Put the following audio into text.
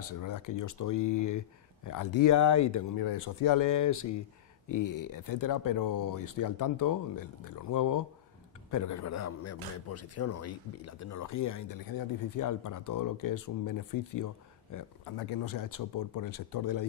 Es verdad que yo estoy al día y tengo mis redes sociales y etcétera, pero estoy al tanto de lo nuevo, pero que es verdad, me posiciono y la tecnología, inteligencia artificial para todo lo que es un beneficio, anda que no se ha hecho por el sector de la